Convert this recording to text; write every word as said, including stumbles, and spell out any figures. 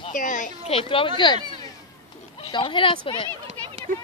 Throw it. Okay, throw it good. Don't hit us with it.